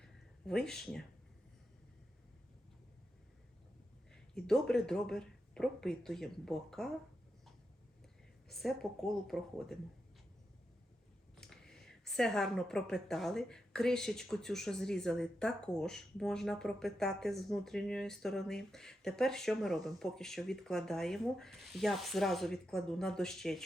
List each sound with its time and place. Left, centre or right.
0.0 s a sound: centre
4.1 s a woman's voice: centre
8.4 s a woman's voice: centre
11.3 s a woman's voice: centre